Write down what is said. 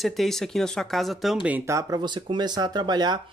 Ter isso aqui na sua casa também, tá? Para você começar a trabalhar.